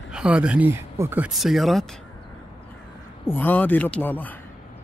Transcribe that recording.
هذا هني وقفة السيارات، وهذه الإطلالة.